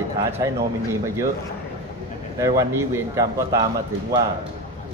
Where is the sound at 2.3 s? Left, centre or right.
Centre.